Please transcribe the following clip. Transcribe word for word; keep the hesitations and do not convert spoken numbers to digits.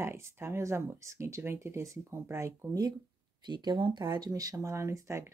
Tá, meus amores? Quem tiver interesse em comprar aí comigo, fique à vontade, me chama lá no Instagram.